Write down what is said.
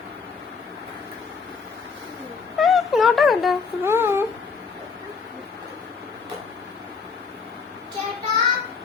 നോട്ടം കണ്ടോ? ചേട്ടാ.